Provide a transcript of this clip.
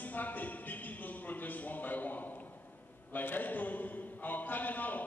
Started picking those projects one by one. Like I told you, our cardinal.